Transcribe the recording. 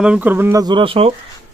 করবেন না, জোড়া সহ।